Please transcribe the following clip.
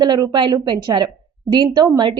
రూపాయలు పెంచారు. దీంతో మల్టీ